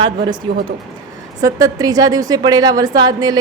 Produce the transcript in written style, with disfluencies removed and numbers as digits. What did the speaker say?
વરસ્યો હતો. સતત ત્રીજા દિવસે પડેલા વરસાદને લઈ.